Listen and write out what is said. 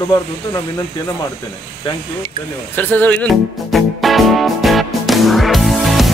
ಕೊಡಬಾರ್ದು ಅಂತ ನಾನು ವಿನಂತಿಯನ್ನು ಮಾಡ್ತೇನೆ. Thank you, ಧನ್ಯವಾದ. ಸರ್ ಸರ್ ಇನ್ನೊಂದು.